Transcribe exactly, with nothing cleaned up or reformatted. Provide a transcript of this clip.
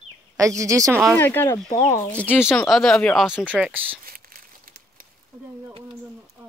Let's do some. I think I got a ball. Just do some other of your awesome tricks. I think I got one of them. Uh,